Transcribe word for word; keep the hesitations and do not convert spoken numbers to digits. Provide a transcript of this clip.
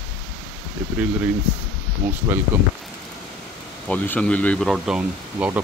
April rains, most welcome. Pollution will be brought down. Lot of